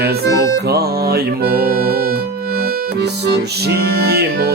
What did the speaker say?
Не змовкаймо і служімо.